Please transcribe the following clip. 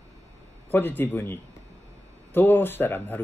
ポジティブにどうしたらなる。